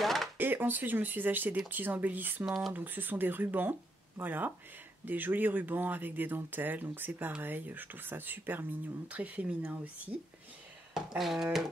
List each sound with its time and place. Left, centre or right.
0.0 s a sound: centre
0.4 s speech: right
2.4 s speech: centre
2.7 s speech: right
9.0 s speech: right
11.0 s speech: centre